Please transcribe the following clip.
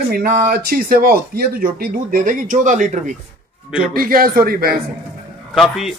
महीना अच्छी सेवा होती है तो झोटी दूध दे देगी 14 लीटर भी। झोटी क्या है, सॉरी भैंस। काफी।